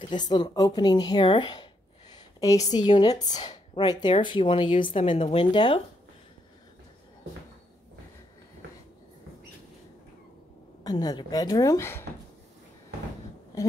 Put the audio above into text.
This little opening here. AC units right there if you want to use them in the window. Another bedroom. And